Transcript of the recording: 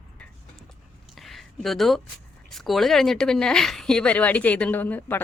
ദുദു school കഴിഞ്ഞിട്ട് പിന്നെ ഈ പരിപാടി ചെയ്തിട്ടുണ്ടോന്ന്.